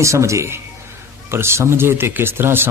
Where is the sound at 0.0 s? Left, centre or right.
Right.